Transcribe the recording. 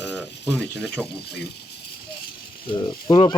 Bunun için de çok mutluyum. Bu.